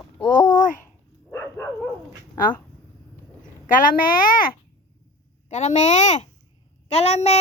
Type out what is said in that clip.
โอ้ย เอา กะละแม กะละแม กะละแม